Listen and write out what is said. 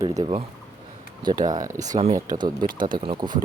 দেব, যেটা ইসলামী একটা তদবির, তাতে কোনো কুফরি।